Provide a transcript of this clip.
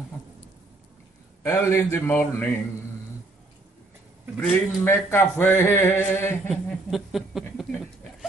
Early in the morning, bring me café.